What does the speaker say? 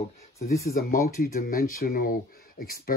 So this is a multi-dimensional experiment.